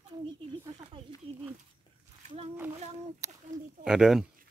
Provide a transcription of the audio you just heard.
Anong ATV sasakay ATV? Walang sakyan dito. Adan.